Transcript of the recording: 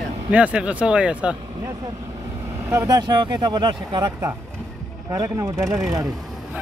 میا صاحب څه وایې څه؟ میا صاحب، ته به دا شی وکړې، ته به لاړ شې کرک ته، کرک نه به ډالرې راړې.